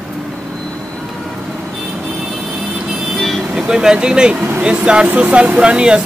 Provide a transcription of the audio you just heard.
ये कोई मैजिक नहीं, ये 400 साल पुरानी।